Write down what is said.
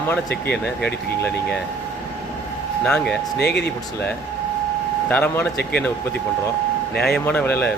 தரமான செக்கு எண்ணெய் தேடிட்டு இருக்கீங்களா நீங்கள்? நாங்கள் ஸ்நேகிதி ஃபுட்ஸில் தரமான செக்கு எண்ணெய் உற்பத்தி பண்ணுறோம். நியாயமான விலையில்.